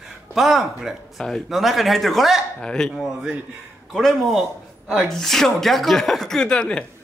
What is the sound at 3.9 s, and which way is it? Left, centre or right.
Speech, centre.